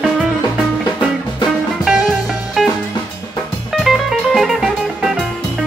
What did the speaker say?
(no speech)